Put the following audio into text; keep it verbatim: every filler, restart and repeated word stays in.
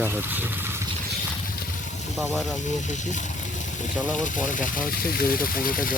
হচ্ছে। বাবার আমি এসেছি। তো চলো আবার পরে দেখা হচ্ছে। জমিটা পুরোটা।